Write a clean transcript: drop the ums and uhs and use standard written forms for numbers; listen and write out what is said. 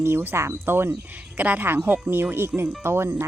นิ้ว 3 ต้น กระถาง 6 นิ้วอีก 1 ต้นนะ